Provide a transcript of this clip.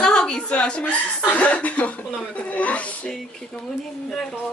하기 있어야 심을 수 있어. 나 왜 근데? 역시 귀농은 힘들어.